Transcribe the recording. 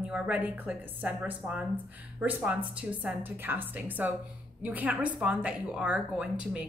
You are ready, click send response to send to casting. So you can't respond that you are going to make